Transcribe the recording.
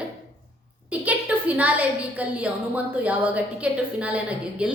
Ticket finale ವೀಕಲ್ಲಿ ಹನುಮಂತು ಯಾವಾಗ ticket ಫಿನಾಲೆನ.